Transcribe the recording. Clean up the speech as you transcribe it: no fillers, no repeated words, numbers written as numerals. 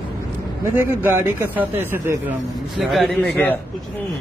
मैं देखा गाड़ी के साथ ऐसे देख रहा हूँ, इसलिए गाड़ी में गया। कुछ नहीं है।